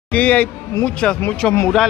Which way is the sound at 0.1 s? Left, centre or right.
Left.